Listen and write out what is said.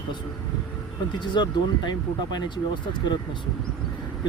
असू, पण तिची जर दोन टाईम पोटापाण्याची व्यवस्थाच करत नसू.